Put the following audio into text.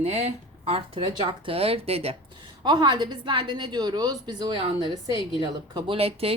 Artıracaktır dedi. O halde bizler de ne diyoruz? Bize uyanları sevgiyle alıp kabul ettik.